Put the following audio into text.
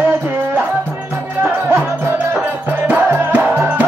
जी।